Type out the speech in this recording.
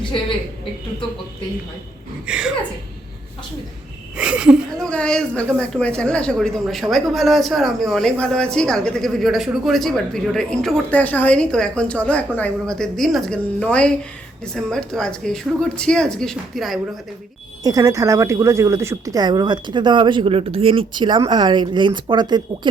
হিসেবে একটু তো করতেই হয়, ঠিক আছে, অসুবিধা নেই। Hello guys, welcome back to my channel. আশা করি তোমরা সবাই খুব ভালো আছো আর আমি অনেক ভালো আছি। কালকে থেকে ভিডিওটা শুরু করেছি, বাট ভিডিওটা ইন্ট্রো করতে আসা হয়নি। তো এখন চলো, এখন আইবুড়ো ভাতের দিন, আজকে 9 ডিসেম্বর। তো আজকে শুরু করছি আজকে সুপ্তির আইবুড়ো ভাতের ভিডিও। এখানে থালাবাটিগুলো যেগুলোতে সুপ্তিকে আইবুড়ো ভাত খেতে দেওয়া হবে সেগুলো একটু ধুয়ে নিচ্ছিলাম। আর লেন্স পরাতে ওকে।